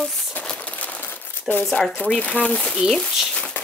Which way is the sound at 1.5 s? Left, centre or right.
Centre.